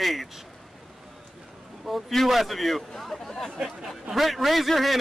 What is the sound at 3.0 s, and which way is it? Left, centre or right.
Chatter, centre.